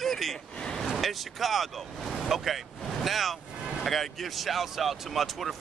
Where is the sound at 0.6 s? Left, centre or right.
Centre.